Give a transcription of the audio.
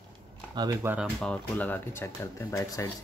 अब एक बार हम पावर को लगा के चेक करते हैं बैक साइड से।